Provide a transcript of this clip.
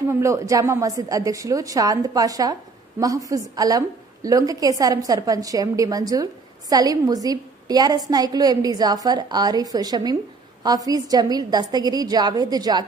కార్యక్రమంలో జామా మసీద్ అధ్యక్షులు చాంద్ పాషా, మహఫూజ్ అలం, లొంకకేసారం సర్పంచ్ ఎండి మంజూర్, సలీం ముజీబ్, టీఆర్ఎస్ నాయకులు ఎండి జాఫర్, ఆరిఫ్ షమీం, హఫీజ్ జమీల్, దస్తగిరి, జావేద్.